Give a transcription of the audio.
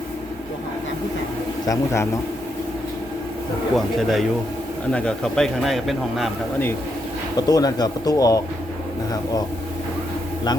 ตัวหา3 คูณ 3 3 คูณ 3เนาะ กว้างใช้ได้อยู่ อันนั้นก็เข้าไปข้างในก็เป็นห้องน้ำครับ อันนี้ ประตูนั้นก็ประตูออกนะครับ ออก หลัง